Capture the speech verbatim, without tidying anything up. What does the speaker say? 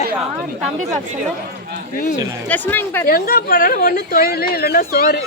தம்பி பார்க்க சொல்லு. எங்க போனாலும் ஒண்ணு தொழில் இல்லைன்னா சோறு.